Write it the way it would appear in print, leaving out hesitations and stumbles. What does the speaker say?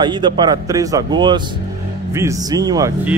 Saída para Três Lagoas, vizinho aqui.